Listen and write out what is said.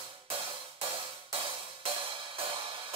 (no speech)